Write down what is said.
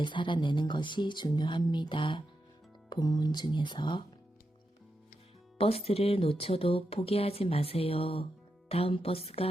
살아내는 것이 중요합니다. 본문 중에서 버스를 놓쳐도 포기하지 마세요. 다음 버스가